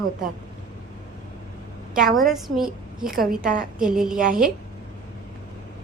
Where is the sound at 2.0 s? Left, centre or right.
Centre.